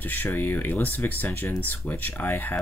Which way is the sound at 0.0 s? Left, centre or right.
Left.